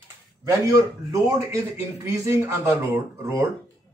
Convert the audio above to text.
When your load is increasing on the road,